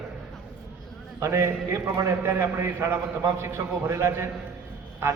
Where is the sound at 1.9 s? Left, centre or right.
Right.